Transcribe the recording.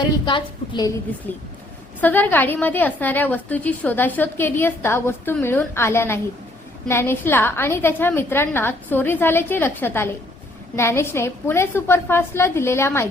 वरील काच फुटलेली दिसली. सदर गाडीमध्ये असणाऱ्या वस्तूची शोधाशोध केली असता वस्तू मिळून आल्या नाहीत. ज्ञानेशला आणि त्याच्या मित्रांना चोरी झाल्याचे लक्षात आले. ज्ञानेशने पुणे सुपरफास्टला दिलेल्या माहिती.